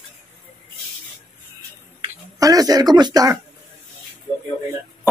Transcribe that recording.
Ano sir, kumusta? Okay, okay lang.